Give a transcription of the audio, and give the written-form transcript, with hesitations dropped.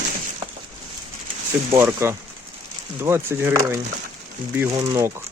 Цибарка 20 гривень, бігунок.